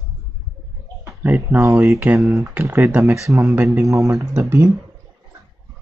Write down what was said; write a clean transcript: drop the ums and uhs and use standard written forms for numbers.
Right now you can calculate the maximum bending moment of the beam.